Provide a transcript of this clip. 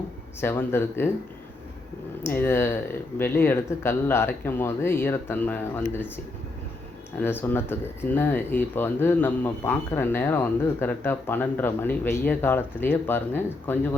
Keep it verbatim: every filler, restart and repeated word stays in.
செவந்திருக்கு. இதை வெளியே எடுத்து கல்லில் அரைக்கும் போது ஈரத்தன்மை வந்துருச்சு அந்த சுண்ணத்துக்கு. இன்னும் இப்போ வந்து நம்ம பார்க்குற நேரம் வந்து கரெக்டாக பன்னெண்டரை மணி. வெய்ய காலத்துலேயே பாருங்கள், கொஞ்சம்.